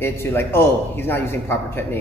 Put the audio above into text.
it to like, oh, he's not using proper technique.